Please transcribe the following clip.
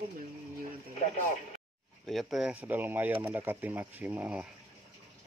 Ieu teh sudah lumayan mendekati maksimal lah.